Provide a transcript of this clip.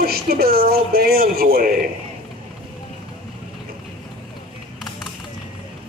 Push the barrel Dan's way.